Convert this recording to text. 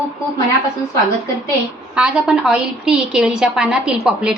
खूप खूप मनापासून स्वागत करते. आज आपण ऑइल फ्री केळीच्या पानातील पॉपलेट.